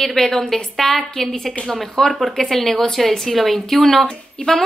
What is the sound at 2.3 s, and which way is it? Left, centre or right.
A woman's voice, centre.